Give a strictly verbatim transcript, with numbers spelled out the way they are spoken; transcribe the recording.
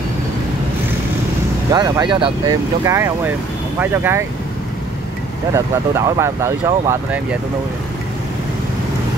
Chó là phải chó đực im, chó cái không im, không phải chó cái. Chó đực là tôi đổi ba tự số bà tôi đem về tôi nuôi.